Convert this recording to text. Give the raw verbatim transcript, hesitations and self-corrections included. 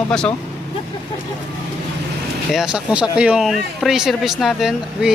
Bus, oh. Kaya saktong-sakto yung free service natin. We